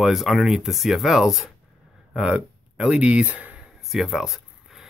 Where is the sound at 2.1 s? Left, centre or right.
Centre.